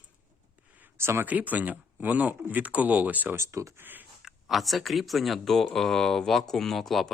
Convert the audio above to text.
Саме кріплення, воно відкололося ось тут. А це кріплення до вакуумного клапана.